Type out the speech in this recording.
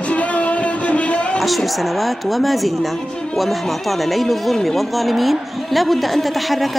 10 سنوات وما زلنا، ومهما طال ليل الظلم والظالمين لا بد أن تتحرك.